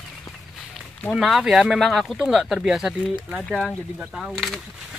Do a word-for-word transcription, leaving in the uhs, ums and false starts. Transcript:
Mohon maaf ya, memang aku tuh nggak terbiasa di ladang, jadi nggak tahu.